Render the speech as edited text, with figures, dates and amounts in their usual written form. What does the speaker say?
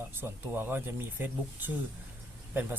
ส่วนตัวก็จะมี Facebook ชื่อ เป็นภา